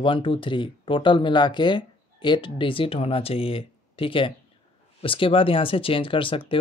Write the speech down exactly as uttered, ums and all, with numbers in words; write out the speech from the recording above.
One two three, total मिला के eight digit होना चाहिए, ठीक है। उसके बाद यहाँ से चेंज कर सकते हो।